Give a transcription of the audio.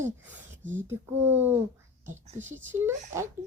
এই দেখো, এক দেশে ছিল এক।